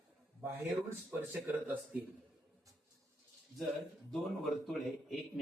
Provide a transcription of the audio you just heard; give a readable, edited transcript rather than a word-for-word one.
बाहेरून स्पर्श करत असतील, जर दोन वर्तुळे.